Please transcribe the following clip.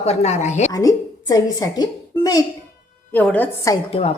वापरणार आहे आणि चवीसाठी मीठ, एवढंच साहित्य वापर.